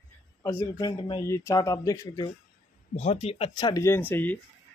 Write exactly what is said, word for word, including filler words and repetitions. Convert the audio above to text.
Ajrak print में ये chart आप देख सकते हो, बहुत ही अच्छा डिजाइन है ये।